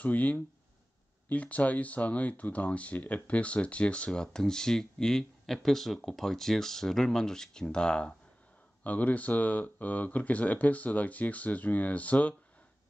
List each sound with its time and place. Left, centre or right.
0.0 s speech: centre